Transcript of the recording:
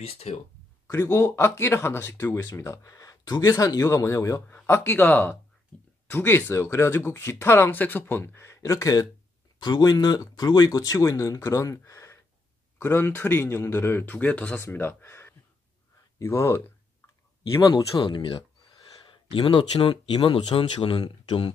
비슷해요. 그리고 악기를 하나씩 들고 있습니다. 두 개 산 이유가 뭐냐고요? 악기가 두 개 있어요. 그래가지고 기타랑 색소폰 이렇게 불고 있고 치고 있는 그런 트리 인형들을 두 개 더 샀습니다. 이거 25,000원입니다. 25,000원, 25,000원 치고는 좀.